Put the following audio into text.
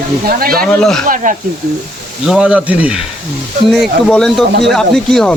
ঝামেলা জমা জাতি নিয়ে। আপনি একটু বলেন তো কি আপনি কি হন?